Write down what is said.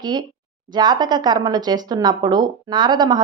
జాతక కర్మలు చేస్తున్నప్పుడు నారద.